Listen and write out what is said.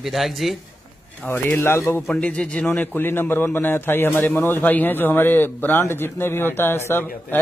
विधायक जी और ये लाल बाबू पंडित जी जिन्होंने कुली नंबर 1 बनाया था। ये हमारे मनोज भाई हैं जो हमारे ब्रांड जितने भी होता है सब।